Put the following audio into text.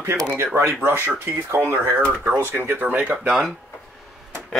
People can get ready, brush their teeth, comb their hair. Girls can get their makeup done.